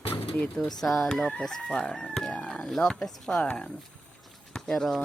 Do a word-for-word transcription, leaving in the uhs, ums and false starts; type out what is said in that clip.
Dito sa Lopez Farm. Yan, Lopez Farm. Pero